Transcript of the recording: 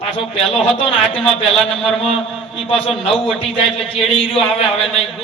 પાછો પહેલો હતો ને હાથમાં પહેલા નંબરમાં, ઈ પાછો 9 વટી જાય એટલે ચેડી રહ્યો આવે આવે નહીં.